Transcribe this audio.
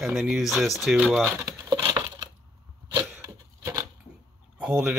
And then use this to hold it